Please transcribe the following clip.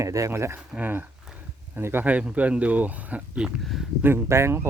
แดงมาแล้ว อันนี้ก็ให้เพื่อนๆดูอีกหนึ่งแปลงครับผม